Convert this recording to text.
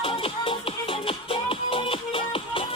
(no speech)